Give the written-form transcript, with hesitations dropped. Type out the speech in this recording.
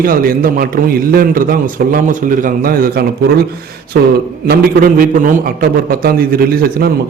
அதில் எந்த மாற்றமும் இல்லைன்றதை அவங்க சொல்லாமல் சொல்லியிருக்காங்க தான் இதற்கான பொருள். ஸோ நம்பிக்கையுடன் வெயிட் பண்ணுவோம். அக்டோபர் 10ஆம் தேதி ரிலீஸ் ஆச்சுன்னா நமக்கு.